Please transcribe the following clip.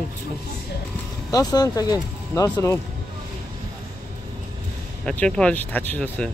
떴은 저기 nurse room. 아, 찜통 아저씨 다치셨어요.